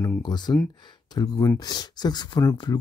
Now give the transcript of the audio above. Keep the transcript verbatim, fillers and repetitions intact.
것은 결국은 색소폰을 불고.